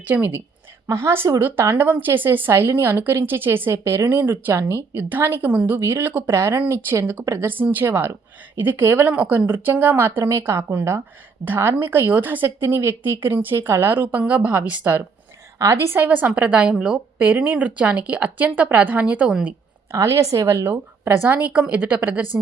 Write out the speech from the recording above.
నృత్యం ఇది. మహాశివుడు తాండవం చేసే శైలిని అనుకరించి చేసే పేరిణి నృత్యాన్ని యుద్ధానికి ముందు వీరులకు ప్రేరణనిచ్చేందుకు ప్రదర్శించేవారు. ఇది కేవలం ఒక నృత్యంగా మాత్రమే కాకుండా ధార్మిక యోధ శక్తిని వ్యక్తీకరించే కళారూపంగా భావిస్తారు. ఆదిశైవ సంప్రదాయంలో పేరిణి నృత్యానికి అత్యంత ప్రాధాన్యత ఉంది. ఆలయ సేవల్లో ప్రజానీకం ఎదుట ప్రదర్శించే.